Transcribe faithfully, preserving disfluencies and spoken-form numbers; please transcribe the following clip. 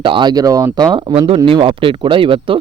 ಆಗಿರುವಂಥ ಒಂದು new update ಕೂಡ ಇವತ್ತು.